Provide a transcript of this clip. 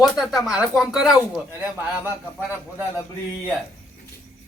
હોતા મારે કોમ કરાવવું હોય. અરે મારામાં કપાના ફોટા લબડી યાર.